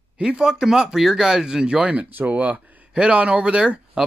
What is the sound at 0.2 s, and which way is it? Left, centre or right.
Speech, right.